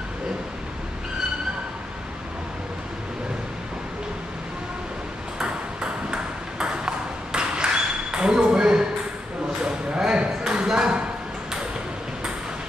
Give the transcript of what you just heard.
哦呦喂！来，4比3。